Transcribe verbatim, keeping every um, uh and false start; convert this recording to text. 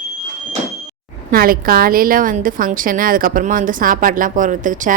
நாளைக்கு காலையில் வந்து ஃபங்க்ஷனு, அதுக்கப்புறமா வந்து சாப்பாடெலாம் போடுறதுக்கு சேர்.